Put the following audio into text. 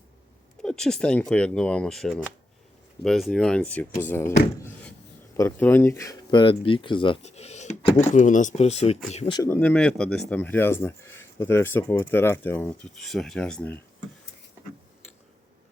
Та чистенько, як нова машина. Без нюансів позаду. Парктронік, перед, бік, зад. Букви у нас присутні. Машина не мита, десь там грязна. То треба все повитирати, а воно тут все грязне.